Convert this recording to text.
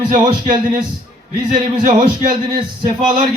Hoş geldiniz. Rizeli'mize hoş geldiniz. Sefalar.